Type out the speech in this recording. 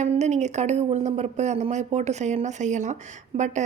வந்து நீங்கள் கடுகு, உளுந்தம்பருப்பு அந்த மாதிரி போட்டு செய்யணுன்னா செய்யலாம். பட்.